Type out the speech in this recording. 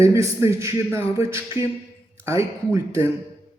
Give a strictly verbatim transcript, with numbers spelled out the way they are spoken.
Ремісничі навички, а й культи.